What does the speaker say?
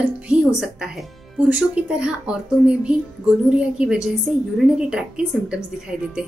दर्द भी हो सकता है। पुरुषों की तरह औरतों में भी गोनोरिया की वजह से यूरिनरी ट्रैक्ट के सिम्टम्स दिखाई देते हैं।